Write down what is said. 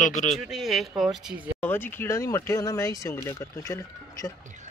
बिच्छू नहीं, एक और चीज है। बाबा जी कीड़ा नहीं मट्ठे होना, मैं ही से उंगलियां करता हूँ। चल चल।